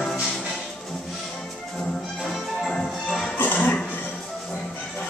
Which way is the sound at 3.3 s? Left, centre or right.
Left.